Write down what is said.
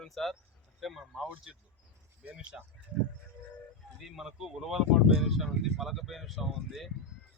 Sir అంటే మన మామిడి చెట్లు బేనిషా. ఇది మనకు ఉలవలపాడు బేనిషా ఉంది, పలక బేనిషా ఉంది.